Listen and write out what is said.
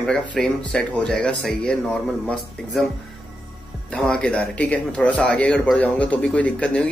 का frame set हो जाएगा, सही है, नॉर्मल मस्त एकदम धमाकेदार है, ठीक है। मैं थोड़ा सा आगे अगर बढ़ जाऊंगा तो भी कोई दिक्कत नहीं होगी।